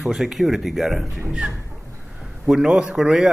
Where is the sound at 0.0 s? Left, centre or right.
Centre.